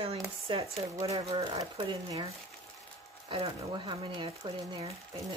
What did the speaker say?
Sets of whatever I put in there. I don't know how many I put in there.